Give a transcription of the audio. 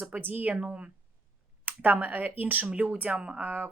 Заподіяну там іншим людям.